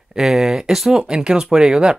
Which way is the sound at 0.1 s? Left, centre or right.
Centre.